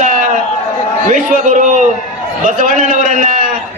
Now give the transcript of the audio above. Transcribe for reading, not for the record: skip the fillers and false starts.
ವಿಶ್ವಗುರು ಬಸವಣ್ಣನವರನ್ನ.